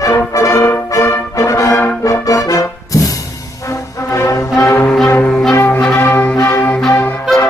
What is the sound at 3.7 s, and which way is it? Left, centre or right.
Music, left.